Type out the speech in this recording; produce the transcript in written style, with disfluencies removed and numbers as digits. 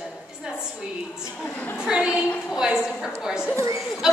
Isn't that sweet? Pretty, poised, and proportioned.